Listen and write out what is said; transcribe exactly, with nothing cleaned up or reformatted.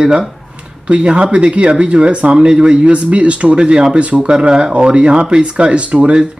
तो यहाँ पे देखिए अभी जो है सामने जो है U S B storage यहाँ पे शो कर रहा है और यहाँ पे इसका स्टोरेज।